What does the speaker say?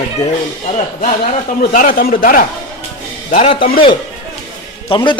దేవుడు. దారా తమ్ముడు, దారా తమ్ముడు, దారా దారా తమ్ముడు, తమ్ముడు.